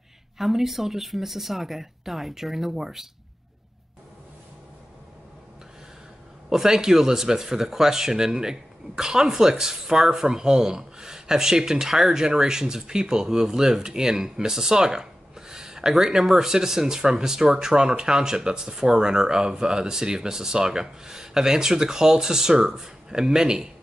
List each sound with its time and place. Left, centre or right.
0.4 s speech: centre
6.5 s speech: centre